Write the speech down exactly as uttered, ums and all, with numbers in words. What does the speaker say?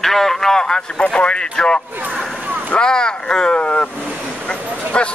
Buongiorno, anzi buon pomeriggio. La, eh,